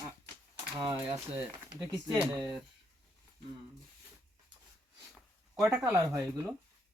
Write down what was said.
হ্যাঁ, আছে। এটা কি চেন? চেনের। কয়টা কালার হয় এগুলো?